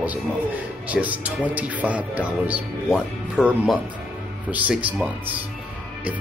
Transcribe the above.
a month. Just $25 per month for 6 months. If